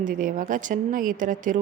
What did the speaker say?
ಬಂದಿದೆ. ಇವಾಗ ಚೆನ್ನಾಗಿ ಈ ಥರ.